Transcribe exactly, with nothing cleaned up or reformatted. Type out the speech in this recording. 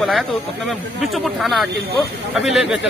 बुलाया तो उतने में बिष्टुपुर थाना आके इनको अभी ले गए।